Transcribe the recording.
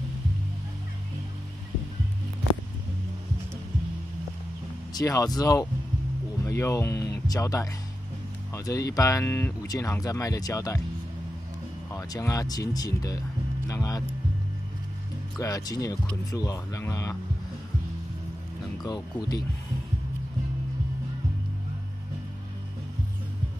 接好之后，我们用胶带，好，这是一般五金行在卖的胶带，好，将它紧紧的，让它紧紧的捆住哦，让它能够固定。